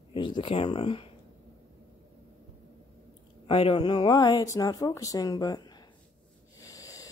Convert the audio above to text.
Here's the camera. I don't know why it's not focusing, but.